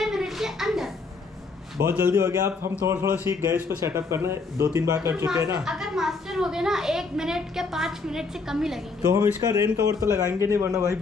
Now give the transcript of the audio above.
Minute के अंदर। बहुत जल्दी हो गया। अब हम थोड़ा थोड़ा सीख गए इसको सेटअप करना, 2-3 बार कर चुके हैं ना। अगर मास्टर हो गए ना, 1 मिनट के 5 मिनट से कम ही लगेंगे। तो हम इसका रेन कवर तो लगाएंगे नहीं, वरना भाई।